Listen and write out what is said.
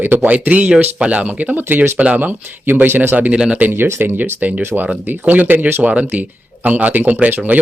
Ito po ay 3 years pa lamang. Kita mo, 3 years pa lamang. Yung ba yung sinasabi nila na 10 years, 10 years, 10 years warranty? Kung yung 10 years warranty, ang ating compressor ngayon,